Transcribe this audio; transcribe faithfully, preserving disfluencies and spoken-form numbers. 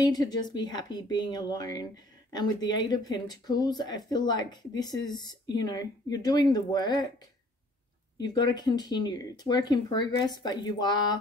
Need to just be happy being alone. And with the Eight of Pentacles, I feel like this is, you know, you're doing the work. You've got to continue. It's work in progress, but you are.